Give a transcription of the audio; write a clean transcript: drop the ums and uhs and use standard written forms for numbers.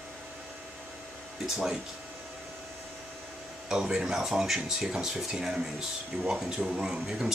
It's like elevator malfunctions, here comes 15 enemies. You walk into a room, here comes